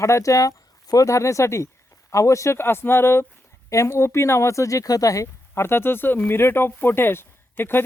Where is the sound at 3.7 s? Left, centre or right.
Left.